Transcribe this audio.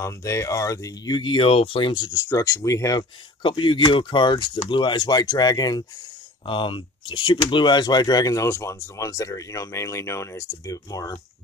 They are the Yu-Gi-Oh! Flames of Destruction. We have a couple Yu-Gi-Oh! Cards, the Blue Eyes White Dragon, the Super Blue Eyes White Dragon, those ones, the ones that are, you know, mainly known as the more